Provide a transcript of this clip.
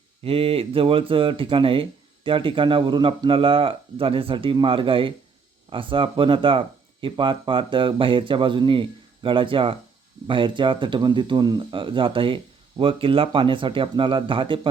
हे जवळचं ठिकाण आहे. त्या ठिकाणावरून आपणाला जाण्यासाठी मार्ग आहे. असं आपण आता हे पाहत पाहत बाहेरच्या बाजूनी गडाच्या बाहेरच्या तटबंदीतून जात आहे व किल्ला पाहण्यासाठी आपणाला 10 ते